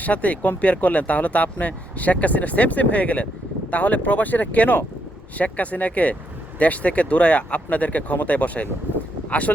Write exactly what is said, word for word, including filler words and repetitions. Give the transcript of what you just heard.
সাথে কম্পেয়ার করলেন, তাহলে তো আপনি শেখ হাসিনা সেম সেম হয়ে গেলেন। তাহলে প্রবাসীরা কেন শেখ হাসিনাকে দেশ থেকে দূরাইয়া আপনাদেরকে ক্ষমতায় বসাইলো? আসলে।